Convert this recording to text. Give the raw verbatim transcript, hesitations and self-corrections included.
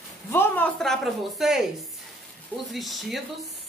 Vou mostrar pra vocês os vestidos.